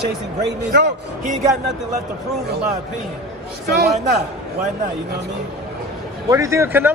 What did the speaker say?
Chasing greatness. He ain't got nothing left to prove, in my opinion. So why not? Why not? You know what I mean? What do you think of Canelo?